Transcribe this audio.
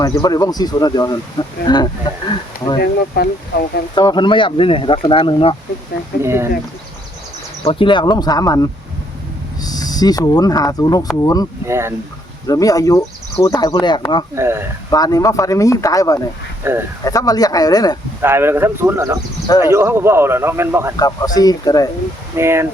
อาจจะบ่ได้วง40นะเดี๋ยวนั้น แสดงว่าฝันเข้ากัน แต่ว่าเพิ่นมาย้ำนี่นี่ลักษณะหนึ่งเนาะ แม่น พอที่แรกลงสามอัน40 50 60 แม่น แล้วมีอายุผู้ตายผู้แรกเนาะ เออ บานนี้มาฟันนี่ไม่ยิ่งตายบานนี้ เออ ไอ้ถ้ามาเรียกให้เลยเนี่ย ตายไปแล้วก็ซ้ำศูนย์แล้วเนาะ เออ อายุเขาก็บ่เอาแล้วเนาะแม่นบ่คั่น ครับเอาซี่ก็ได้ แม่น